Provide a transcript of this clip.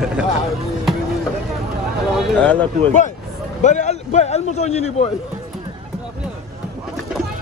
Ala kuwo. Boy, bari, boy, ali motoo ɲini, boy.